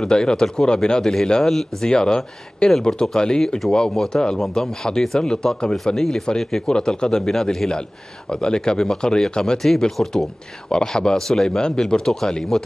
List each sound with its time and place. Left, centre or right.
0.0 s a man's voice: centre